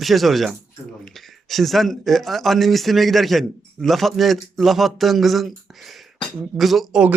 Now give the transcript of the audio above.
Bir şey soracağım. Şimdi sen annemi istemeye giderken laf attığın kız o.